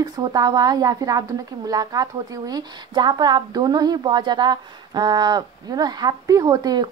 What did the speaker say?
होता हुआ या फिर आप दोनों की मुलाकात होती हुई, जहाँ पर आप दोनों ही बहुत ज़्यादा हैप्पी होते हुए।